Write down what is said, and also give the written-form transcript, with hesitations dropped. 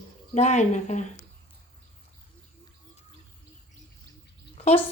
ได้นะคะ ข้อ